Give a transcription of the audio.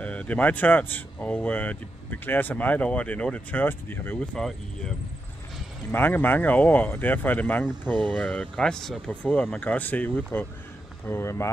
Det er meget tørt, og de beklager sig meget over, at det er noget af det tørreste, de har været ude for i mange, mange år, og derfor er det mangel på græs og på foder. Man kan også se ude på.